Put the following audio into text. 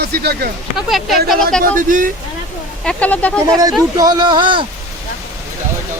80 টাকা। কাকু, একটা এক কালার দেখাও। দিদি। এক কালার দেখাও। তোমার এই দুটো হলো, হ্যাঁ।